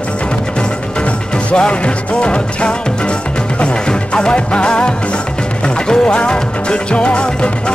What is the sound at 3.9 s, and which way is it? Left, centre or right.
Music, left.